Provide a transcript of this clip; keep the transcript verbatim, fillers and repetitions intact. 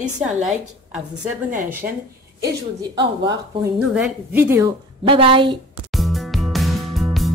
Laisser un like, à vous abonner à la chaîne et je vous dis au revoir pour une nouvelle vidéo. Bye bye.